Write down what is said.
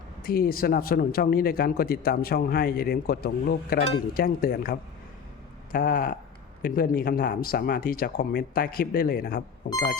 ที่สนับสนุนช่องนี้ในการกดติดตามช่องให้อย่าลืมกดตรงรูปกระดิ่งแจ้งเตือนครับ ถ้าเพื่อนๆมีคำถามสามารถที่จะคอมเมนต์ใต้คลิปได้เลยนะครับ ผมก็